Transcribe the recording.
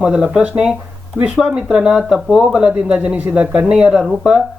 ಮೊದಲ ಪ್ರಶ್ನೆ, ವಿಶ್ವಾಮಿತ್ರನ ತಪೋಬಲದಿಂದ ಜನಿಸಿದ ಕನ್ಯೆಯರ ರೂಪ.